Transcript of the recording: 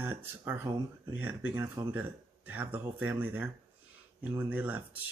At our home, we had a big enough home to have the whole family there. And when they left,